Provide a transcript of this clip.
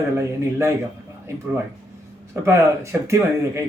ಎಲ್ಲ ಏನಿಲ್ಲ ಈಗ, ಇಂಪ್ರೂವ್ ಆಗಿ ಸ್ವಲ್ಪ ಶಕ್ತಿ ಬಂದಿದೆ ಕೈ.